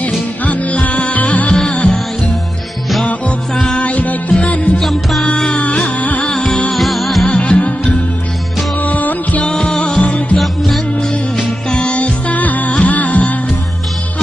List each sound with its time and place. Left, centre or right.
0.5 s music: left
1.7 s music: left
3.8 s music: left
4.7 s music: centre
5.5 s music: left
5.9 s music: left
6.2 s music: centre
6.7 s music: centre
7.2 s music: left
9.4 s music: centre
11.7 s music: left